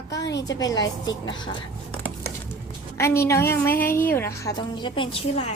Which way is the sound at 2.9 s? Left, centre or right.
Centre.